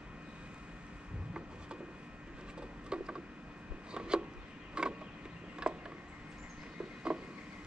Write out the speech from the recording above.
(no speech)